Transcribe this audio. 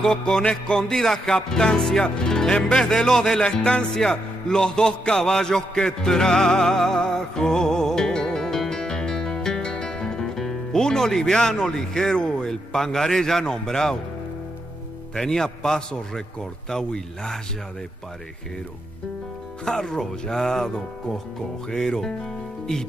Con escondida jactancia, en vez de los de la estancia, los dos caballos que trajo. Uno liviano, ligero, el pangaré ya nombrado, tenía paso recortado y laya de parejero, arrollado, coscojero y